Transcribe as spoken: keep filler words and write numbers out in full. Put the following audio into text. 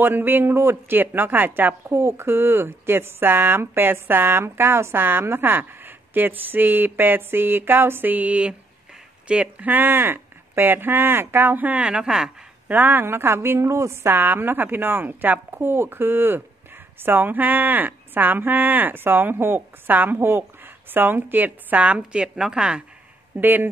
บนวิ่งรูดเจ็ดเนาะค่ะจับคู่คือเจ็ดสามแปดสามเก้าสามนะคะเจ็ดสี่แปดสี่เก้าสี่ เจ็ดห้าแปดห้าเก้าห้าเนาะค่ะล่างนะคะวิ่งรูดสามเนาะค่ะพี่น้องจับคู่คือ สองห้าสามห้าสองหกสามหกสองเจ็ดสามเจ็ดเนาะค่ะ เด่น